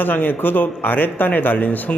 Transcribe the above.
제사장의 겉옷 아랫단에 달린.